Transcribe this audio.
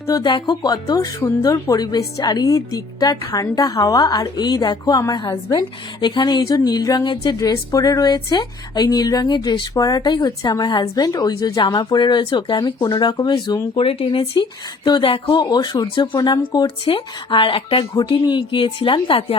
তো দেখো কত সুন্দর পরিবেশ, চারিদিকটা ঠান্ডা হাওয়া। আর এই দেখো আমার হাজবেন্ড এখানে এই যে নীল রঙের যে ড্রেস পরে রয়েছে, এই নীল রঙের ড্রেস পরাটাই হচ্ছে আমার হাজবেন্ড। ওই যে জামা পরে রয়েছে ওকে আমি কোনো রকমে জুম করে টেনেছি। তো দেখো ও সূর্য প্রণাম করছে, আর একটা ঘটি নিয়ে গিয়েছিলাম, তাতে।